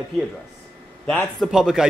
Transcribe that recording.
IP address. That's the public